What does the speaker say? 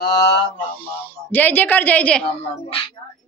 जय जय कर, जय जय.